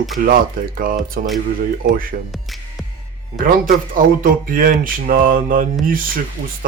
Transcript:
Klatek, a co najwyżej 8. Grand Theft Auto 5 na niższych ustawieniach.